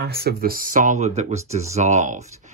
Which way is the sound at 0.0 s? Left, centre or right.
Right.